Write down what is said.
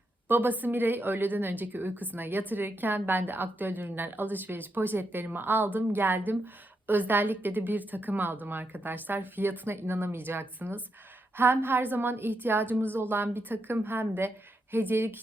Babası Miray'ı öğleden önceki uykusuna yatırırken ben de aktüel ürünler alışveriş poşetlerimi aldım geldim. Özellikle de bir takım aldım arkadaşlar. Fiyatına inanamayacaksınız. Hem her zaman ihtiyacımız olan bir takım hem de hediyelik.